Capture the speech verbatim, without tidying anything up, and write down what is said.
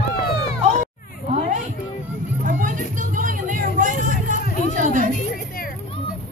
Oh, all right. Our boys are still going, and they are right on top of each other.